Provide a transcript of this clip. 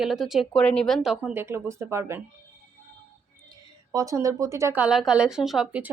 গেলে তো চেক করে নেবেন, তখন দেখলে বুঝতে পারবেন। পছন্দের প্রতিটা কালার কালেকশন সব কিছু।